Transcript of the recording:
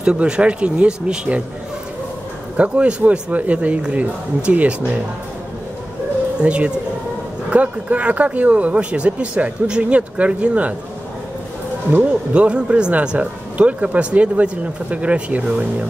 Чтобы шашки не смещать. Какое свойство этой игры интересное? Значит, как ее вообще записать? Тут же нет координат. Ну, должен признаться, только последовательным фотографированием.